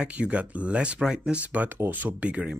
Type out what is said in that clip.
You got less brightness, but also bigger